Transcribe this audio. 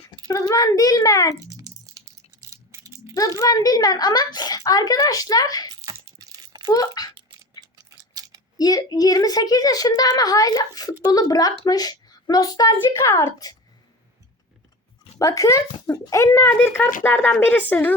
Rıdvan Dilmen. Rıdvan Dilmen ama arkadaşlar bu 28 yaşında ama hala futbolu bırakmış. Nostalji kart. Bakın, en nadir kartlardan birisi.